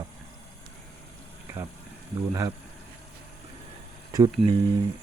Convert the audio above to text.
ครับดูนะครับ ชุดนี้